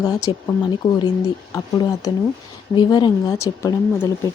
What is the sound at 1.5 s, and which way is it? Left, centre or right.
Speech, centre.